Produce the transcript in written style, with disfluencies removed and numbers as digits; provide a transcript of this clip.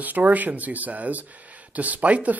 Distortions, he says, despite the